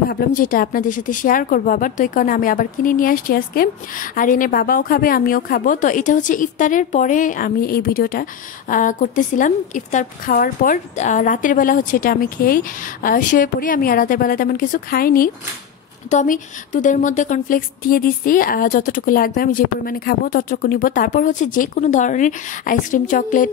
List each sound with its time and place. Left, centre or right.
0.1 s a woman's voice: left